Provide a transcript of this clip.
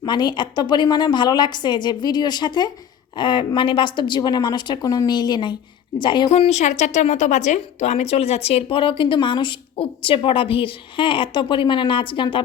মানে এত পরিমাণে ভালো লাগছে যে ভিডিওর সাথে মানে বাস্তব জীবনে মানুষটার কোনো মিলই নাই। যাই হোক, এখন 4:30টার মতো বাজে, তো আমি চলে যাচ্ছি। এরপরেও কিন্তু মানুষ উপচে পড়া ভিড়, হ্যাঁ, এত পরিমাণে নাচ গান।